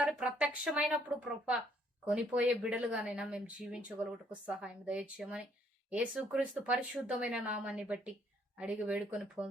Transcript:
ప్రత్యక్షమైనప్పుడు ప్రభా కొనిపోయే బిడలుగానైనా మేము జీవించగలుగుటకు సహాయం దయచేయమని యేసుక్రీస్తు పరిశుద్ధమైన నామాన్ని బట్టి అడిగి వేడుకొని.